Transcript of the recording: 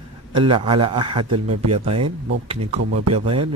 إلا على أحد المبيضين، ممكن يكون مبيضين.